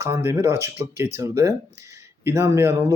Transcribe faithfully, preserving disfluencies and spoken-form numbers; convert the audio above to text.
Kandemir açıklık getirdi. İnanmayan olur.